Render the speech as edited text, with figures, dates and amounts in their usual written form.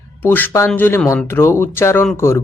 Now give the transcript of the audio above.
পুষ্পাঞ্জলি মন্ত্র উচ্চারণ করব।